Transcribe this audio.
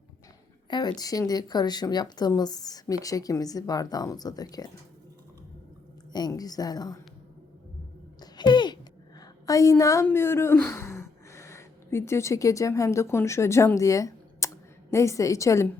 Evet, şimdi karışım yaptığımız milkshake'imizi bardağımıza dökelim. En güzel an. Ay inanmıyorum. Video çekeceğim hem de konuşacağım diye. Neyse, içelim.